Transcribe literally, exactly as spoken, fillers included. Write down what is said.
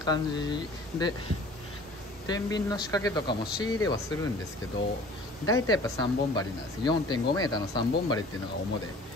感じで、天秤の仕掛けとかも仕入れはするんですけど、大体やっぱさんぼん針なんです。よんてんごメーターのさんぼん針っていうのが主で。